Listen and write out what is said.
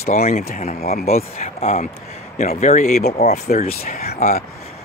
Stallings and Tannenbaum, both, very able authors.